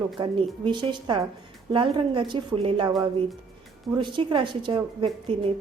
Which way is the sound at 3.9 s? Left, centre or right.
Centre.